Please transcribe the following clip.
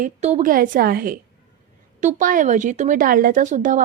तूप घ्यायचं आहे. तुपाऐवजी तुम्ही डालड्याचा सुद्धा.